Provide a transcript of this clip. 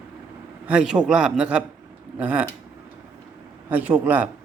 ให้โชคลาภนะครับนะฮะ ให้โชคลาภ